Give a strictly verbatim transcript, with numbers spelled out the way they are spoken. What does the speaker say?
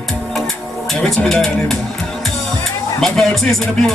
Now, wait till me that your name now. My priority is in the building.